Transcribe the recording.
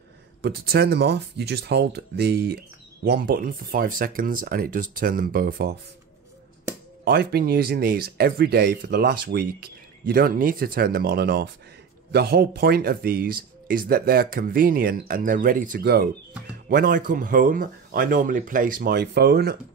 But to turn them off, you just hold the one button for 5 seconds and it does turn them both off. I've been using these every day for the last week. You don't need to turn them on and off. The whole point of these is that they're convenient and they're ready to go. When I come home, I normally place my phone